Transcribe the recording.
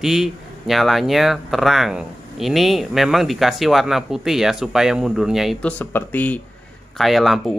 Nyalanya terang. Ini memang dikasih warna putih ya supaya mundurnya itu seperti kayak lampu.